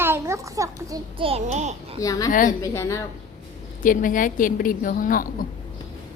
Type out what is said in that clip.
อย่างนะ เจนไปใช้นะลูก เจนไปใช้ เจนไปดินอยู่ข้างนอก